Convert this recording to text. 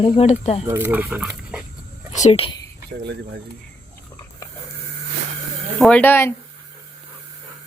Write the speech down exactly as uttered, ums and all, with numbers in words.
गडगडत. गडगडतंय. सुटी. शेगलाची भाजी. गोल्डन.